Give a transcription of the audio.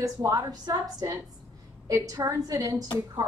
This water substance, it turns it into